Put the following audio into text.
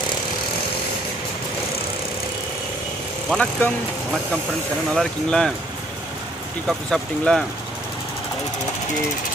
வணக்கம் வணக்கம் ஃப்ரெண்ட்ஸ், எல்லாம் நல்லா இருக்கீங்களா? டீ காஃபி சாப்பிட்டீங்களா? Right, okay.